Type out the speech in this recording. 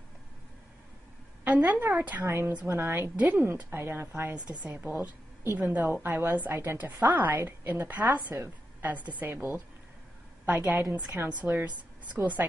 And then there are times when I didn't identify as disabled, even though I was identified in the passive as disabled by guidance counselors, school